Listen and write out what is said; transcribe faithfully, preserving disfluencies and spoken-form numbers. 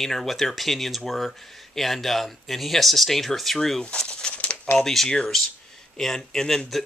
Or what their opinions were. And, um, and he has sustained her through all these years. And, and then the,